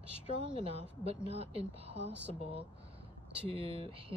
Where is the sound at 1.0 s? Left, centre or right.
Right.